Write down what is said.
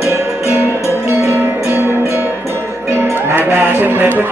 Ada asing.